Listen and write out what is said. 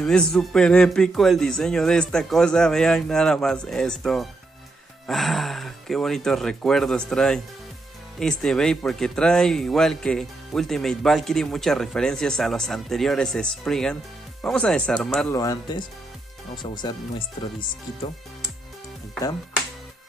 Es súper épico el diseño de esta cosa, vean nada más esto. Ah, qué bonitos recuerdos trae este Bey, porque trae, igual que Ultimate Valkyrie, muchas referencias a los anteriores Spriggan. Vamos a desarmarlo antes. Vamos a usar nuestro disquito. Ahí está.